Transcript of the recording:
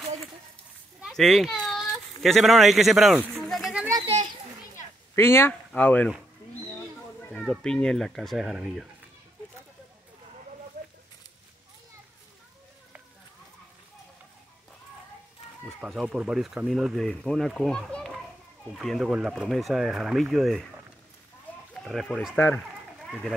Sí. ¿Qué sembraron ahí? ¿Qué sembraron? ¿Qué sembraste? ¿Piña? Ah, bueno. Sembrando piña en la casa de Jaramillo. Hemos pasado por varios caminos de Mónaco, cumpliendo con la promesa de Jaramillo de reforestar desde la